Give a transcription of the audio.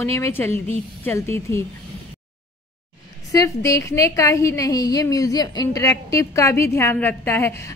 में चलती थी। सिर्फ देखने का ही नहीं, ये म्यूजियम इंटरैक्टिव का भी ध्यान रखता है।